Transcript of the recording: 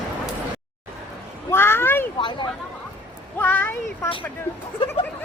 วายว ายฟังเหมือนเดิม